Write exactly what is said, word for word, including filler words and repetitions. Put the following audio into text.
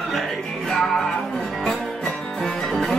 Layla.